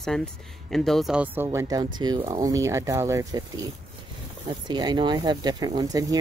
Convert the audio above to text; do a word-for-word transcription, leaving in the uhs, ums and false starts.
cents, and those also went down to only a dollar fifty. Let's see, I know I have different ones in here.